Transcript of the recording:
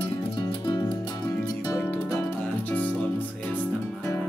Perigo em toda parte, só nos resta amar.